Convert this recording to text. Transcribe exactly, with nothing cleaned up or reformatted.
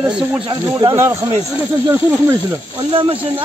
سولت على الولد نهار الخميس. لا تجي كل خميس. لا. ولا ماشي.